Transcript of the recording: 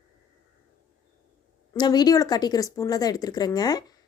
நான் வீடியோவில் காட்டிக்கிற ஸ்பூனில் தான் எடுத்துருக்குறேங்க.